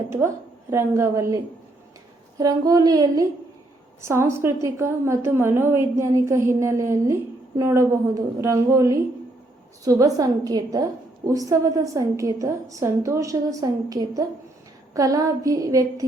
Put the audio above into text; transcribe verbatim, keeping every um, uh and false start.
ಅಥವಾ ರಂಗವಲ್ಲಿ. ರಂಗೋಲಿಯಲ್ಲಿ ಸಾಂಸ್ಕೃತಿಕ ಮತ್ತು ಮನೋವೈಜ್ಞಾನಿಕ ಹಿನ್ನೆಲೆಯಲ್ಲಿ ನೋಡಬಹುದು. ರಂಗೋಲಿ ಶುಭ ಸಂಕೇತ, ಉತ್ಸವದ ಸಂಕೇತ, ಸಂತೋಷದ ಸಂಕೇತ, ಕಲಾಭಿವ್ಯಕ್ತಿ.